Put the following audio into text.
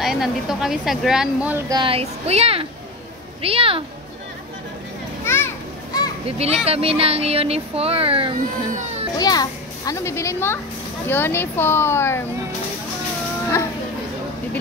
Ay, nandito kami sa Grand Mall, guys. Kuya! Rio! Bibili kami ng uniform. Kuya, ano bibilin mo? Uniform. Bibili.